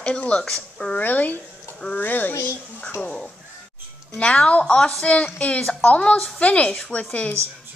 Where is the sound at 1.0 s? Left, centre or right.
Left.